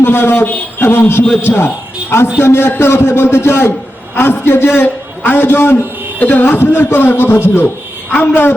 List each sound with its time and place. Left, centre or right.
0.0 s a man's voice: left
6.1 s carnatic music: left
6.4 s a man's voice: left